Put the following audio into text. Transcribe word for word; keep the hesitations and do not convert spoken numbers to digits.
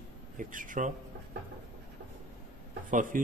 extra. For future.